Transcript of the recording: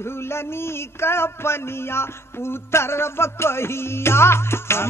झूलनी का पनिया उतरब कहिया। हम।